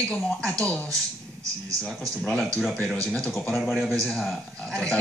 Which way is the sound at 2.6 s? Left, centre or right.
Centre.